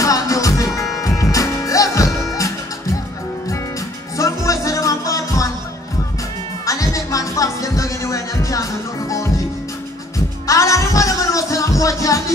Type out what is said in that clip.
Music. Level. Some boys say them a bad man, and they make man box them down anywhere and them can't do nothing about it. All of the money know say a boy can't.